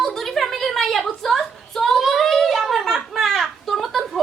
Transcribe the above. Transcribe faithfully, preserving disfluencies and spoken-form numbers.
চৌধুরী ফ্যামিলির মাইয়া, বুঝছস? চৌধুরী আমার বাপ মা, তোর মতন।